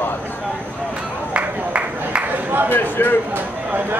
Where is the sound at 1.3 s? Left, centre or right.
Right.